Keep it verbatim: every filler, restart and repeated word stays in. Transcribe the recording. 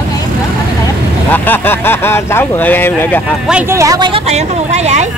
Xấu còn hơn em nữa kìa. Quay chứ vậy, quay có tiền không mà quay vậy?